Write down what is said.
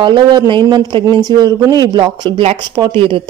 All over 9 month ಪ್ರೆಗ್ನೆನ್ಸಿವರೆಗೂ ಈ black spot ಇರುತ್ತೆ.